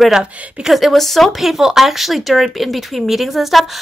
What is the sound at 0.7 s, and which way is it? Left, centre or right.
Speech, centre.